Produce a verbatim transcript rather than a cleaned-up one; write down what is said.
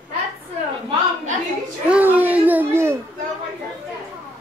That's um. Mom, did you try?